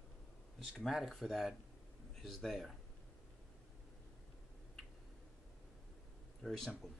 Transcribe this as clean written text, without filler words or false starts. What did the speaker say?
The schematic for that is there. Very simple.